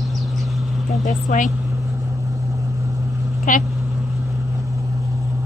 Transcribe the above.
Go this way. Okay.